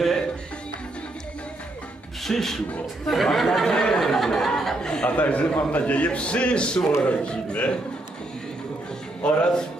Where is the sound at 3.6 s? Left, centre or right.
Centre.